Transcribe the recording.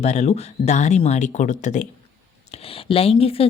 ಬರಲು ದಾರಿ ಮಾಡಿಕೊಡುತ್ತದೆ. ಲೈಂಗಿಕ.